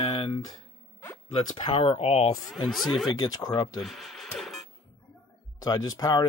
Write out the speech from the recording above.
And let's power off and see if it gets corrupted. So I just powered